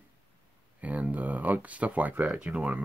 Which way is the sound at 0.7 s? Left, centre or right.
Right.